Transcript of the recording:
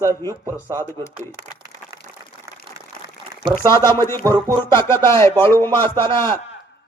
ही प्रसाद भेटतोय. प्रसादामध्ये भरपूर ताकद आहे. बाळूमामा असताना.